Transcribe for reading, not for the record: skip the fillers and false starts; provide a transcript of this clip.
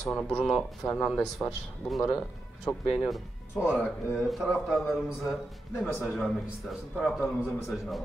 Sonra Bruno Fernandes var. Bunları çok beğeniyorum. Son olarak taraftarlarımıza ne mesaj vermek istersin? Taraftarlarımıza mesajını alalım.